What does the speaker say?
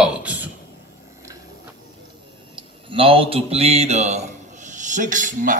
Out. Now to play the sixth match.